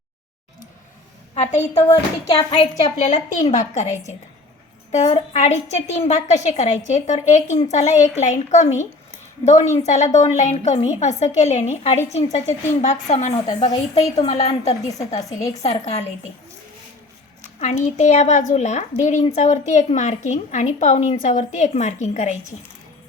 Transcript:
आता इथं वरती कॅप हाईटचे आपल्याला तीन भाग करायचे आहेत. तर अडीचचे तीन भाग कसे करायचे? तर 1 इंचाला एक लाईन कमी, 2 इंचाला दोन लाईन कमी, असं केल्याने 2.5 इंचाचे तीन भाग समान होतात. बघा, इथंही तुम्हाला अंतर दिसत असेल, एकसारखं आले ते. आणि इथे या बाजूला 1.5 इंचावरती एक मार्किंग आणि 0.75 इंचावरती एक मार्किंग करायची.